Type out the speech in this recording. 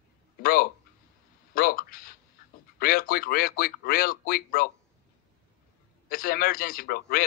Bro, bro, real quick, real quick, real quick, bro. It's an emergency, bro. Real.